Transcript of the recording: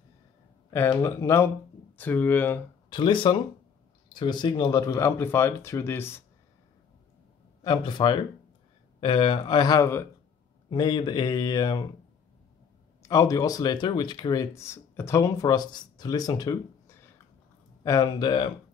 And now to listen to a signal that we've amplified through this amplifier, I have made a audio oscillator which creates a tone for us to listen to. And